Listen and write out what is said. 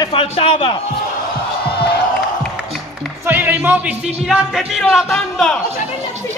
Faltaba. Soy Ibrahimovic, sin mirar te tiro la tanda.